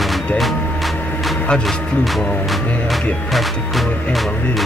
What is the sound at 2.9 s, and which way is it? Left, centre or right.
Speech, centre.